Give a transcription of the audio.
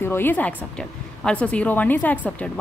0 is accepted. Also 0 1 is accepted.